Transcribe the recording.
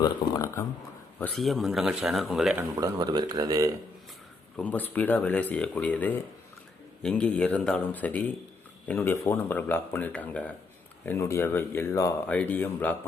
அனைவருக்கும் வணக்கம். வசிய மந்திரங்கள் சேனல் உங்களை அன்புடன் வரவேற்கிறது. ரொம்ப ஸ்பீடாக வேலை செய்யக்கூடியது. எங்கே இருந்தாலும் சரி, என்னுடைய ஃபோன் நம்பரை பிளாக் பண்ணிட்டாங்க, என்னுடைய எல்லா ஐடியும் பிளாக்.